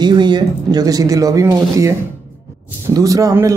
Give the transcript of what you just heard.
दी हुई है जो कि सीधी लॉबी में होती है। दूसरा, हमने।